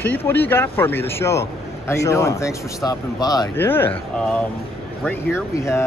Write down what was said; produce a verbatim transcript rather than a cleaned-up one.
Keith, what do you got for me to show? Show How you doing? Off? Thanks for stopping by. Yeah. Um, right here we have.